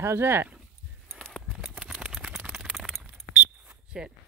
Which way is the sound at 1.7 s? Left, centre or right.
Centre.